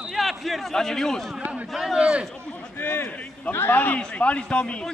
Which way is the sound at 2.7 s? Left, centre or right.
Left.